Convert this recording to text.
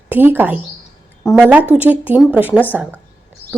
ठीक आहे, मला तुझे तीन प्रश्न सांग.